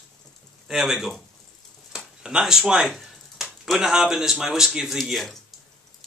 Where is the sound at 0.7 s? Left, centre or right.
Centre.